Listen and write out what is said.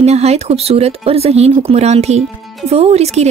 नहायत खूबसूरत और ज़हीन हुक्मरान थी। वो और इसकी।